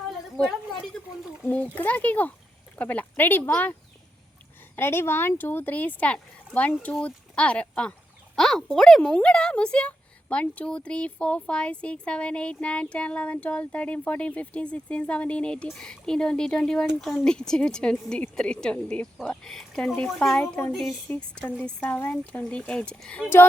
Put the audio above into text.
മൂക്കിതാക്കിക്കോ, കുഴപ്പമില്ല. Ready, one, ready, 1 2 3 start. 1 2 6. ആ ആ പോടെ, മുങ്ങടാ മുസിയ. 1 2 3 4 5 6 7 8 9 10 11 12 13 14 15 16 17 18 20 21 22 23 24 25 26 27 28.